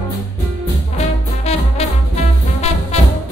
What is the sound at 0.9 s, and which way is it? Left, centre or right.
Music, centre.